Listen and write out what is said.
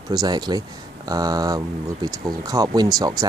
Prosaically, would be to call them carp windsocks.